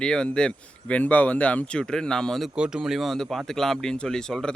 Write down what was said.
வந்து வெண்பா வந்து அமுச்சு விட்ரு, நாம் வந்து கோர்ட்டு மூலியமாக வந்து பார்த்துக்கலாம் அப்படின்னு சொல்லி சொல்கிறது.